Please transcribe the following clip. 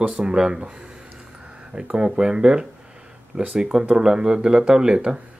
Acostumbrando. Ahí, como pueden ver, lo estoy controlando desde la tableta.